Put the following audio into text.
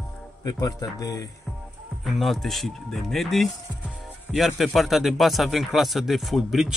pe partea de înalte și de medii, iar pe partea de bas avem clasă de full bridge.